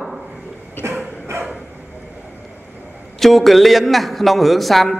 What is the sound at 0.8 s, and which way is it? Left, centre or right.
Vehicle, left.